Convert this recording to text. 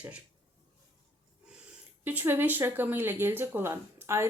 3 ve 5 rakamıyla gelecek olan ayrı.